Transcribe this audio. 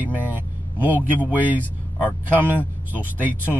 Man. More giveaways are coming, so stay tuned.